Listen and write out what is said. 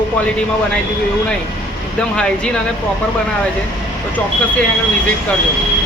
ક્વોલિટીમાં બનાવી દીધું એવું નહીં, એકદમ હાઇજીન અને પ્રોપર બનાવે છે. તો ચોક્કસથી અહીંયા આગળ વિઝિટ કરજો.